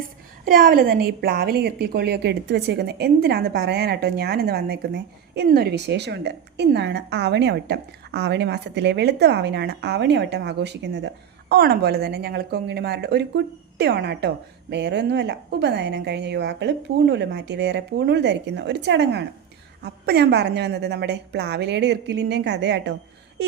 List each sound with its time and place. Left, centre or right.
0.4 s a woman's voice: right